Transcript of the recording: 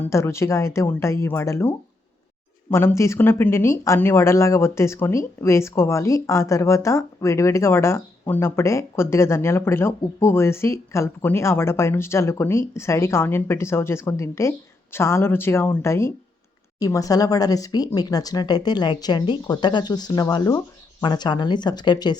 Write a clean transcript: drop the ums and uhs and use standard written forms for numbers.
అంత రుచిగా అయితే ఉంటాయి ఈ వడలు. మనం తీసుకున్న పిండిని అన్ని వడల్లాగా ఒత్తేసుకొని వేసుకోవాలి. ఆ తర్వాత వేడివేడిగా వడ ఉన్నప్పుడే కొద్దిగా ధనియాల పొడిలో ఉప్పు వేసి కలుపుకొని ఆ వడ పైనుంచి చల్లుకొని సైడ్కి ఆనియన్ పెట్టి సర్వ్ చేసుకొని తింటే చాలా రుచిగా ఉంటాయి. ఈ మసాలా వడ రెసిపీ మీకు నచ్చినట్టయితే లైక్ చేయండి. కొత్తగా చూస్తున్న వాళ్ళు మన ఛానల్ని సబ్స్క్రైబ్ చేసుకోండి.